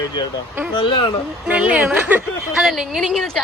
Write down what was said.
നല്ലതാണ്. നല്ലതാണ്. അതല്ല, ഇങ്ങനെ ഇങ്ങനെ.